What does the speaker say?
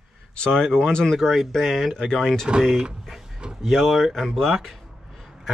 So the ones on the grey band are going to be yellow and black.